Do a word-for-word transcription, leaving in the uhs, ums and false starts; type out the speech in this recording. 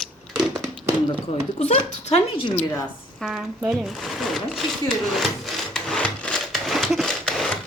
Bunu da koyduk. Uzak tut anneciğim biraz. Ha, böyle mi? Böyle çekiyoruz.